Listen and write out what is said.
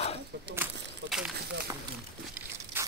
Потом сюда придем.